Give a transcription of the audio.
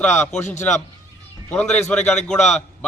పోషించిన పురంధరేశ్వరి గారికి కూడా.